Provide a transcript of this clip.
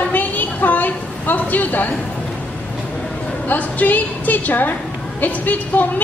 Many kinds of students. A strict teacher is fit for.